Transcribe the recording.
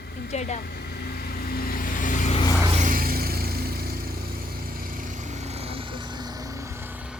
Jada.